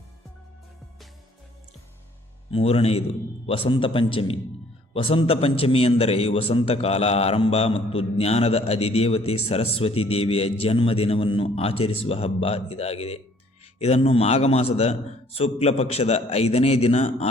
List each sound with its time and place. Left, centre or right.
2.5 s a man's voice: left